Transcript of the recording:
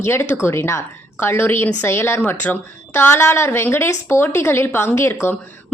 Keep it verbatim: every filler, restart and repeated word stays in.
எடுத்துக் கூறினார். கல்லூரியின் செயலர் மற்றும் தாளாளர் வெங்கடேஷ் போட்டிகளில் பங்கேற்கும்.